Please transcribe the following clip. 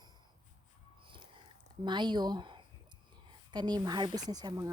Mayo kani ma-harvest ni siya mga.